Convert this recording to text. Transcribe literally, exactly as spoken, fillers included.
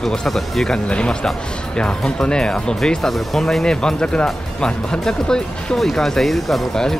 をしたという感じになりました。いや本当ね、あのベイスターズがこんなにね盤石な、まあ盤石と今日に関しては言えるかどうか怪しい。